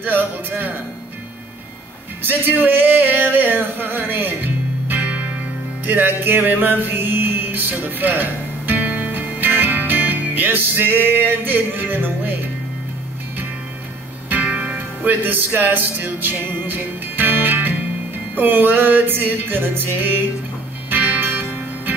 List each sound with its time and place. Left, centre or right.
0.0 s speech: right
2.2 s a sound: right
5.9 s music: right
14.3 s music: right